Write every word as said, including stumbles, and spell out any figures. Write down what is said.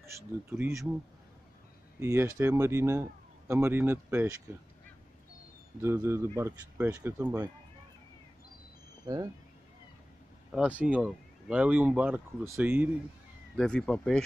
De turismo, e esta é a marina, a marina de pesca, de, de, de barcos de pesca também. Hã? Ah, sim, ó, vai ali um barco a sair, deve ir para a pesca.